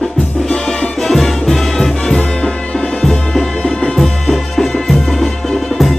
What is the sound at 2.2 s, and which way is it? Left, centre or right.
Music, left.